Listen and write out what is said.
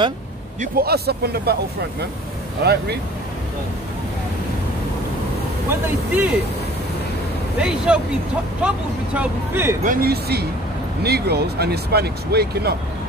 Man. You put us up on the battlefront, man. All right, read. When they see it, they shall be troubled with terrible fear. When you see Negroes and Hispanics waking up